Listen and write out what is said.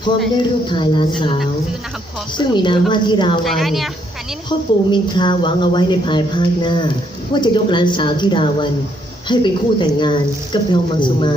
พร้อมได้รูปถ่ายหลานสาว ซื้อน้ำพร้อม ซึ่งมีนามว่าธิราวัน ใส่ได้เนี่ยใส่นี่ พ่อปู่มินทราหวังเอาไว้ในภายภาคหน้า ว่าจะยกหลานสาวธิราวัน ให้เป็นคู่แต่งงานกับเรามังสุมา